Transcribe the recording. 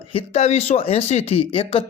2780થી.